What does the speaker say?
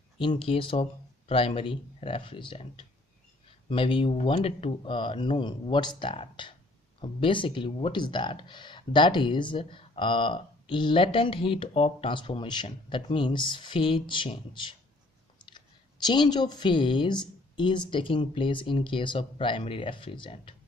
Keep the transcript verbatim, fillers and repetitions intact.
in case of primary refrigerant. Maybe you wanted to uh, know what's that. Basically, what is that? That is uh, latent heat of transformation. That means phase change. Change of phase is taking place in case of primary refrigerant.